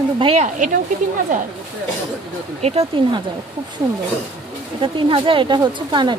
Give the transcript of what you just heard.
কিন্তু ভাইয়া এটাও কি 3000? এটাও 3000, খুব সুন্দর। এটা 3000, এটা হচ্ছে কানের।